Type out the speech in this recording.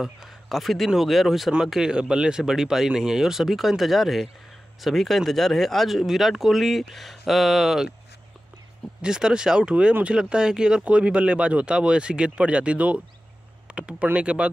काफ़ी दिन हो गया रोहित शर्मा के बल्ले से बड़ी पारी नहीं आई और सभी का इंतज़ार है, सभी का इंतज़ार है। आज विराट कोहली जिस तरह से आउट हुए, मुझे लगता है कि अगर कोई भी बल्लेबाज होता वो ऐसी गेंद पड़ जाती, दो पड़ने के बाद।